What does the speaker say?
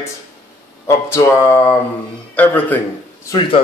Up to everything, sweet and